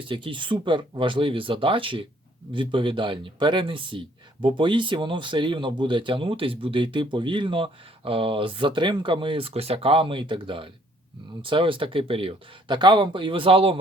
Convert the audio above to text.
Якісь супер важливі задачі відповідальні перенесіть. Бо по Ісі воно все рівно буде тягнутись, буде йти повільно, з затримками, з косяками і так далі. Це ось такий період. Така вам і загалом.